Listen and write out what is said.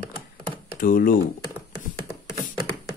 dulu.